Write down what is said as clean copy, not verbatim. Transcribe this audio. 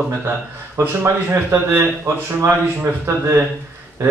Otrzymaliśmy wtedy.